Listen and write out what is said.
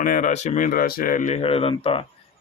ರಾಶಿ ಮೀನ ರಾಶಿಯಲ್ಲಿ ಹೇಳಿದಂಥ.